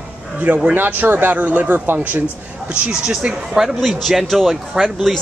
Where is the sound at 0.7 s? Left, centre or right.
Right.